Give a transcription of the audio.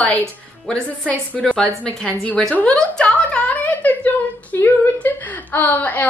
Light. What does it say? Spudo Buds McKenzie with a little dog on it. That's so cute.